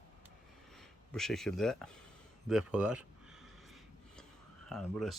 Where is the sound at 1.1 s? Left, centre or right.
Centre.